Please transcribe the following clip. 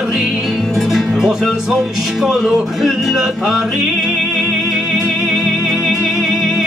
Vozil svou školu Le Paris.